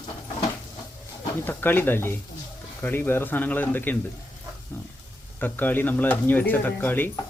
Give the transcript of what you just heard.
ഈ തക്കാളി ഇതല്ലേ? തക്കാളി വേറെ സാധനങ്ങൾ എന്തൊക്കെയുണ്ട്? തക്കാളി നമ്മൾ അരിഞ്ഞു വെച്ച തക്കാളി.